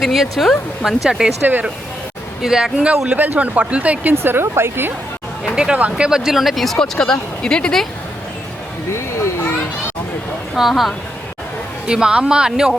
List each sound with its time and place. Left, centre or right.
0.0 s speech: centre
1.4 s a woman's voice: right
2.4 s speech: centre
3.1 s speech: right
4.1 s a woman's voice: right
5.5 s speech: centre
8.9 s a sound: left
10.5 s speech: centre
11.9 s speech: centre